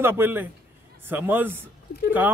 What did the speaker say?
आपयल्ले. समज काम.